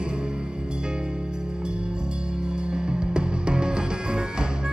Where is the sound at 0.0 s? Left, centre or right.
Right.